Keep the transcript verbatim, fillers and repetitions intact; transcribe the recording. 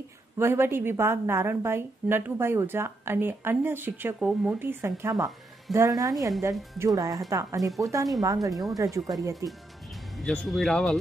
વહીવટી વિભાગ નારણભાઈ નટુભાઈ ઓઝા અને અન્ય શિક્ષકો મોટી સંખ્યામાં ધરણાની અંદર જોડાયા હતા અને પોતાની માંગણીઓ રજૂ કરી હતી. જસુભાઈ રાવલ.